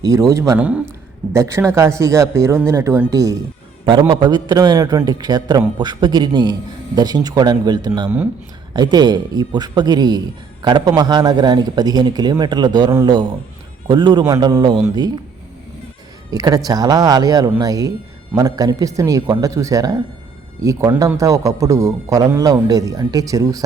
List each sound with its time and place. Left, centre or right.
0.0 s a man's voice: centre
16.3 s a man's voice: centre